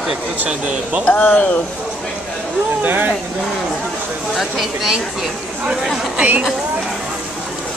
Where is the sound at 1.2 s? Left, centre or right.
Left.